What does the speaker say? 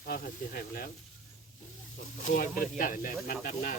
พ่อเขาสิให้แล้ว ควรเป็นจัดแหละมันดำหน้า